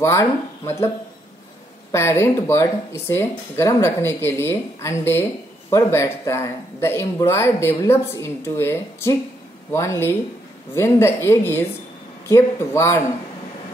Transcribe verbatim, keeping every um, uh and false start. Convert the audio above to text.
Warm मतलब parent bird इसे गर्म रखने के लिए अंडे पर बैठता है। The embryo develops into a chick only when the egg is kept warm.